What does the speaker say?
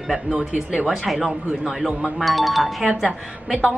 แบบ notice เลยว่าใช้รองพื้นน้อยลงมากๆนะคะ แทบจะไม่ต้อง